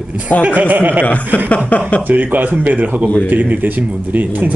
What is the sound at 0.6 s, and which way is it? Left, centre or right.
Speech, right.